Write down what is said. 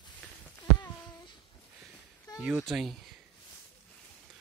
यो चाहिँ।